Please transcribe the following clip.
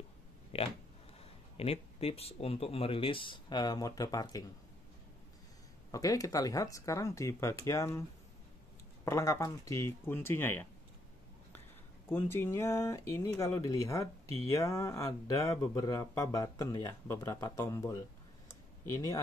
ya. Ini tips untuk merilis mode parking. Oke, kita lihat sekarang di bagian perlengkapan di kuncinya ya. Kuncinya ini kalau dilihat dia ada beberapa button ya, beberapa tombol. Ini.